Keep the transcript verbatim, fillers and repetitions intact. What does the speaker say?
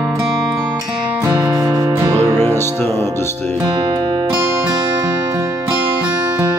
For the rest of the stage.